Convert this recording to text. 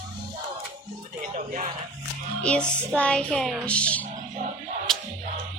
It's like